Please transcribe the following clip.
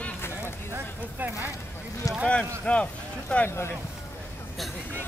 Two times, no, two times, okay.